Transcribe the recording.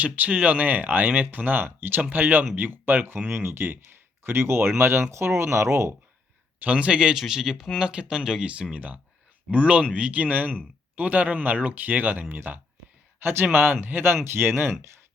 17년에 IMF나 2008년 미국발 금융위기, 그리고 얼마 전 코로나로 전 세계 주식이 폭락했던 적이 있습니다. 물론 위기는 또 다른 말로 기회가 됩니다. 하지만 해당 기회는